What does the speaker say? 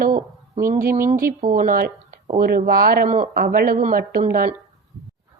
மிஞ்சி மிஞ்சிப் போனால் ஒரு வாரமோ அவ்வளவு மட்டும்தான்.